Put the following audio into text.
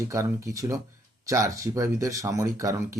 কারণ কি ছিল? 4, সিপাহী বিদ্রোহের সামরিক কারণ কি?